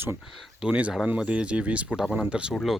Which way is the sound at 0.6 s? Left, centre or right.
Right.